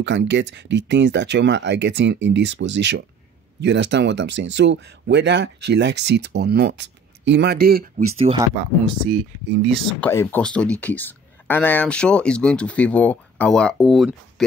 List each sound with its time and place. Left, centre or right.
0.0 s speech: right
8.2 s speech: centre
9.7 s speech: centre